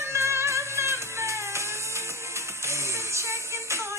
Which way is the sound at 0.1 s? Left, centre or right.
Right.